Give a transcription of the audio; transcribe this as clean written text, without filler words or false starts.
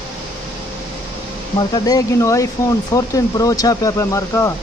مارکا ݙیکھ گھنو، آئی فون 14 پرو چھاپیا پئے مارکا۔